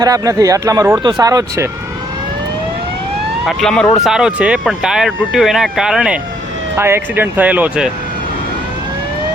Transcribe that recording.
ખરાબ નથી, આટલામાં રોડ તો સારો જ છે. આટલામાં રોડ સારો છે, પણ ટાયર તૂટ્યું એના કારણે આ એક્સિડન્ટ થયેલો છે.